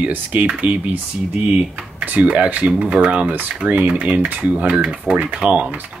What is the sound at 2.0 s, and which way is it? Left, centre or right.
Speech, right.